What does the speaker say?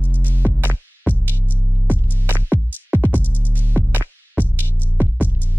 (no speech)